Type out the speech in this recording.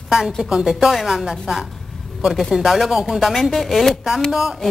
Sánchez contestó demanda ya, porque se entabló conjuntamente, él estando.